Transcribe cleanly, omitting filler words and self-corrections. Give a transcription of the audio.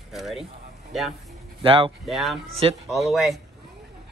Okay, ready? Down. Down. Down. Sit. All the way.